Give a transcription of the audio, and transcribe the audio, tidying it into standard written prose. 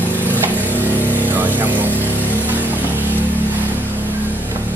Rồi xong luôn.